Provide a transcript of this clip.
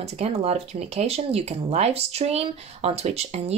Once again, a lot of communication. You can live stream on Twitch and